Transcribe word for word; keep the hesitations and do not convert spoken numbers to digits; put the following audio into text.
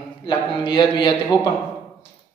La comunidad Villa Tejopa.